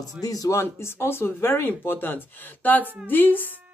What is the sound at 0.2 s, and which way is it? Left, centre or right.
Speech, left.